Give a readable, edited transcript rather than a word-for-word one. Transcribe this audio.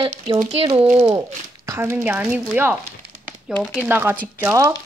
여기로 가는 게 아니고요. 여기다가 직접.